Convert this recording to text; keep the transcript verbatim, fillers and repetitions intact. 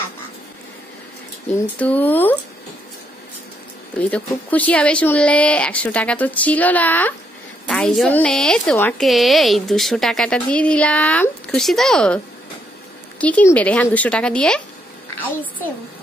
কিন্তু তুমি তো খুব খুশি হবে শুনলে, একশো টাকা তো ছিল না, তাই জন্যে তোমাকে এই দুশো টাকাটা দিয়ে দিলাম। খুশি তো? কি কিনবে রেহান দুশো টাকা দিয়ে? আইসক্রিম।